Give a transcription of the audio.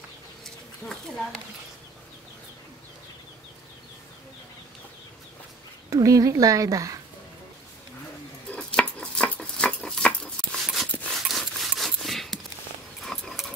ᱛᱩᱲᱤ ᱨᱤᱫ ᱞᱟᱭᱫᱟ᱾